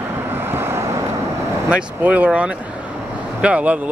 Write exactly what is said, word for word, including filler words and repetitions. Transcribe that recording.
Nice spoiler on it. Gotta love the